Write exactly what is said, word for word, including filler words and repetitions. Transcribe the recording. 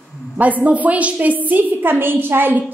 Mas não foi especificamente, ah, ele.